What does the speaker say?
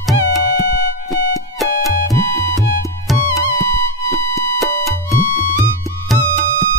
(no speech)